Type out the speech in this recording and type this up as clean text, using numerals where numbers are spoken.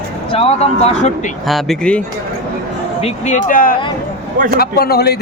চাওয়া দাম 62। হ্যাঁ, বিক্রি? বিক্রি এটা 56 হলেই।